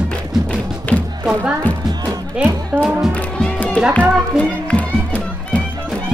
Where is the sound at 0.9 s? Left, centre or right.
Left.